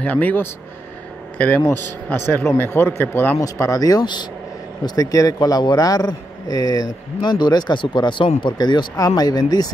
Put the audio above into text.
Y amigos, queremos hacer lo mejor que podamos para Dios. Usted quiere colaborar, no endurezca su corazón, porque Dios ama y bendice.